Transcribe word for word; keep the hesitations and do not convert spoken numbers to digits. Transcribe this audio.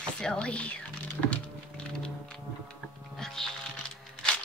Silly. Okay.